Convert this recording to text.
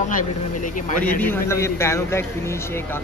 Hybrid में मिलेगी। और ये भी मतलब ये piano black finish है।